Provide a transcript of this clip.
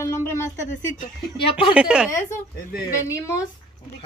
El nombre más tardecito. Y aparte de eso, venimos.